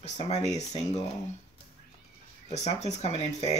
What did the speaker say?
Somebody is single, but something's coming in fast.